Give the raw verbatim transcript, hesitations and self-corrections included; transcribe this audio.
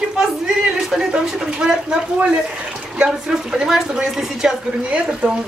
Позверели, что ли, там вообще там творят на поле. Я говорю, Сереж, ты понимаешь, что, говорю, если сейчас, говорю, не это, то